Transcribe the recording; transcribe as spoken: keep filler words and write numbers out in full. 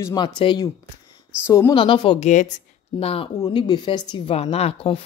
Use mouth tell you. So muna no forget, na Urhonigbe festival na I come.